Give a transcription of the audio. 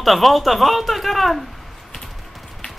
Volta, volta, volta, caralho.